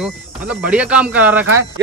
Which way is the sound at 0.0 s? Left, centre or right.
Centre.